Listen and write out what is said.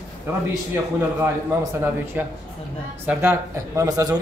ربي يشفي أخونا الغالي. مامۆستا ناوی چیە؟ سەردار. مامۆستا زۆر.